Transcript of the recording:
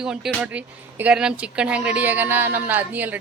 ಹೊಂಟಿವಿ ನೋಡ್ರಿ. ಈಗ ನಮ್ಮ ಚಿಕ್ಕಣ್ಣ ಹೆಂಗೆ ರೆಡಿ ಆಗ್ಯಾನ, ನಮ್ಮ ನಾದ್ನಿ ಅಲ್ಲಿ.